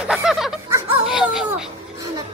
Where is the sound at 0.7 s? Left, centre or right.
Centre.